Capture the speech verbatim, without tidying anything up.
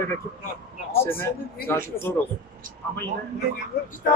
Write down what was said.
Rakip bu sene birazcık zor olur. Ama yine.